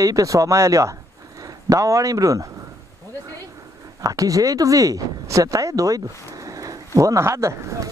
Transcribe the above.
Aí, pessoal, mas ali, ó. Da hora, hein, Bruno? Vamos descer aí. Ah, que jeito, vi. Você tá é doido. Vou nada.